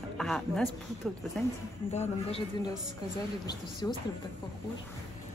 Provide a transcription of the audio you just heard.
А нас путают, вы знаете? Да, нам даже один раз сказали, что сестры, вы так похожи.